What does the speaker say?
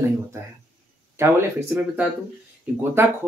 नहीं होता है। क्या बोले, फिर से मैं बता दूं कि गोताखोर।